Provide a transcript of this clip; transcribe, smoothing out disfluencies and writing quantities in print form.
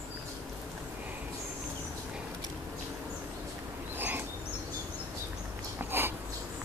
(no speech)